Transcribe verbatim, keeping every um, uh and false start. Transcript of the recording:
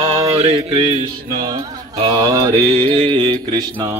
Hare Krishna Hare Krishna.